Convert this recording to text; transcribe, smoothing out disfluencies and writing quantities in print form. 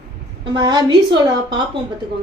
நம்ம மீஷோவில் பார்ப்போம் பார்த்துக்கோங்க.